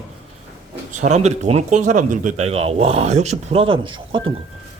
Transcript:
사람들이 돈을 꼰 사람들도 있다 이가. 와, 역시 프라다는 쇼 같은 거.